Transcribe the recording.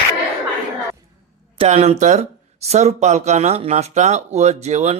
त्यानंतर सर्व पालकांना नाश्ता व जेवण.